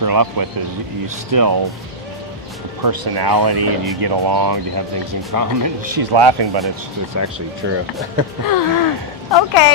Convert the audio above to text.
You're left with is you still personality and you get along, you have things in common. She's laughing, but it's actually true. Okay.